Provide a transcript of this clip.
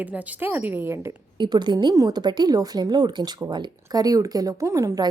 ఏది నచ్చితే అది వేయండి. ఇప్పుడు దీన్ని మూత పెట్టి లో ఫ్లేమ్లో ఉడికించుకోవాలి. కర్రీ ఉడికేలోపు మనం రైస్.